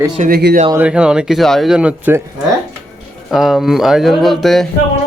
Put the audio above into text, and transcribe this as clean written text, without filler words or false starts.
এসে দেখি যে আমাদের এখানে অনেক কিছু আয়োজন হচ্ছে। আয়োজন বলতে।